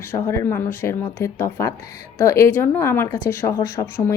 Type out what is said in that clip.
শহরের মানুষের মধ্যে তফাৎ। তো এই জন্য আমার কাছে শহর সবসময়।